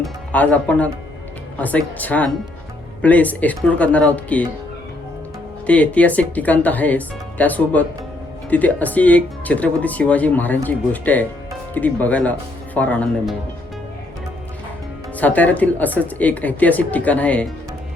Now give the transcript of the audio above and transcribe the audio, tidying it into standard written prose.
आज आपण असं एक छान प्लेस एक्सप्लोअर करणार आहोत की ते ऐतिहासिक ठिकाण तर आहेच, त्यासोबत तिथे अशी एक छत्रपती शिवाजी महाराजांची गोष्ट आहे की ती बघायला फार आनंद मिळतो. साताऱ्यातील असंच एक ऐतिहासिक ठिकाण आहे.